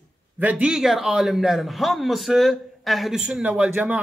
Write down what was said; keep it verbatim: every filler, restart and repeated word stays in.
Və digər alimlərin hamısı Əhl-i Sünnə vəl Cəmaə.